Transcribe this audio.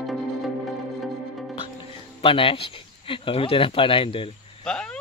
Panai. Miten panai ndel.